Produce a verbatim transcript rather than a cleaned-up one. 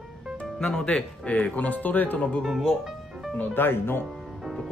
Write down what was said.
なので、えー、このストレートの部分をこの台のとこ